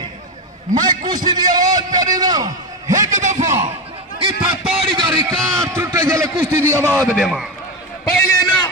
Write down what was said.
میں کشتی دی آواز پیا ݙینداں، ہک دفعہ اتھاں تاڑی the record ترٹے جیلے کشتی دی آواز ݙیواں۔ پہلے نہ،